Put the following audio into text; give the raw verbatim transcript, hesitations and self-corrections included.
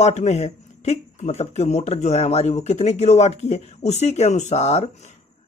में है, ठीक, मतलब कि मोटर जो है हमारी वो कितने किलोवाट की है, उसी के अनुसार।